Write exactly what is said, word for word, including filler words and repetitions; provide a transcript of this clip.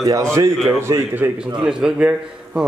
Ja, zeker, zeker, zeker. Santina is er ook weer. Oh.